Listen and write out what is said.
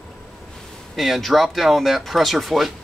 And drop down that presser foot.